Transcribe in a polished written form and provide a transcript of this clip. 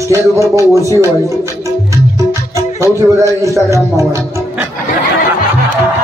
Stage ઉપર બહુ ઓછી હોય, સૌથી વધારે ઇન્સ્ટાગ્રામમાં હોય.